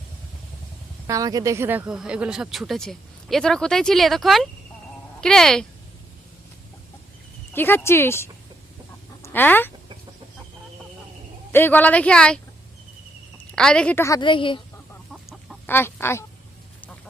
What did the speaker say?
আমাকে দেখে দেখো, এগুলো সব ছুটেছে। এ তোরা কোথায় ছিলি এতক্ষণ? কিরে, কি খাচ্ছিস? হ্যাঁ, এই গলা দেখি, আয় আয় দেখি, একটু হাতে দেখি, আয় আয়।